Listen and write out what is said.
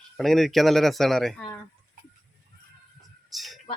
അവിടെ ഇങ്ങനെ ഇരിക്കാൻ നല്ല രസമാണ് അറിയാം. ആ.